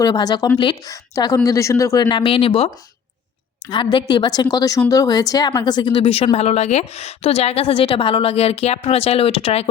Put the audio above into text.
করে ভাজা কমপ্লিট। তো এখন কিন্তু সুন্দর করে নামিয়ে নেব। আর দেখতেই পাচ্ছেন কত সুন্দর হয়েছে, আমার কাছে কিন্তু ভীষণ ভালো লাগে। তো যার কাছে যেটা ভালো লাগে আর কি, আপনারা চাইলে ওইটা ট্রাই।